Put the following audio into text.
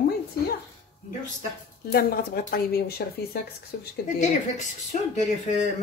أمي نتيا؟ نديرو في السطح. لا، من غتبغي طيبيه واش رفيسه كسكسو فاش كديري؟ ديري في كسكسو، ديري في.